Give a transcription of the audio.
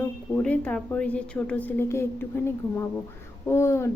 করে তারপর এই যে ছোটো ছেলেকে একটুখানি ঘুমাবো। ও।